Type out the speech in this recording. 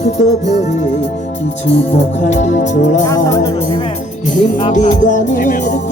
ভরে কিছু বখাটে ছড়ায় হিন্দি গানের।